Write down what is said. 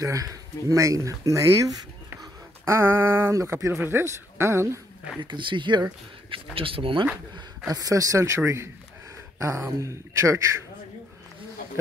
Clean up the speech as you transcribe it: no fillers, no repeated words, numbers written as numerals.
The main nave, and look how beautiful it is. And you can see here, just a moment, a first century church.